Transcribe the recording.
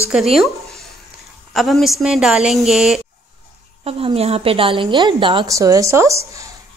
कर रही हूँ। अब हम इसमें डालेंगे, अब हम यहाँ पे डालेंगे dark soya sauce.